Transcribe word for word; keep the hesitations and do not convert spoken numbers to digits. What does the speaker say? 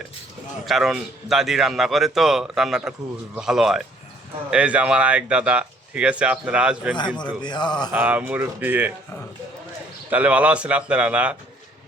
কারণ দাদি রান্না করে তো রান্নাটা খুব ভালো হয়। এই যে আমার আরেক দাদা, ঠিক আছে, আপনারা আসবেন কিন্তু। মুরব্বী। তাহলে ভালো আছেন আপনারা না?